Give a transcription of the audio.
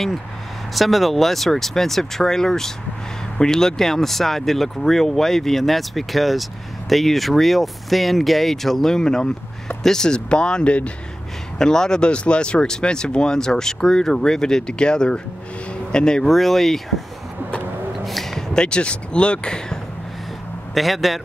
Some of the lesser expensive trailers, when you look down the side, they look real wavy, and that's because they use real thin gauge aluminum. This is bonded, and a lot of those lesser expensive ones are screwed or riveted together, and they just look, they have that